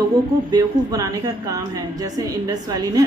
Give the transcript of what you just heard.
लोगों को बेवकूफ़ बनाने का काम है, जैसे इंडस वैली ने।